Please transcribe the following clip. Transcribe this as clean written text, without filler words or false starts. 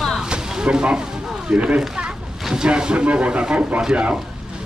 中包，一个买，一只全部50块，大只哦。